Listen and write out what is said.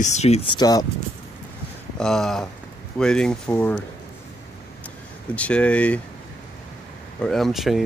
Street stop, waiting for the J or M train.